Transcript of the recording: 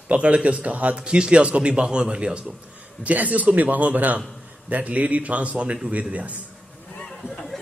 पकड़ के उसका हाथ खींच लिया, उसको अपनी बाहों में भर लिया उसको। जैसे उसको अपनी बाहों में भरा, that lady transformed into Ved Vyas.